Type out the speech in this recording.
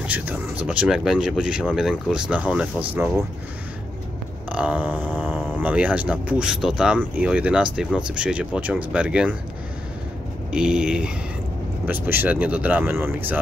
Czy tam zobaczymy, jak będzie, bo dzisiaj mam jeden kurs na Honefoss znowu. A mamy jechać na pusto tam i o 11 w nocy przyjedzie pociąg z Bergen i bezpośrednio do Drammen mam ich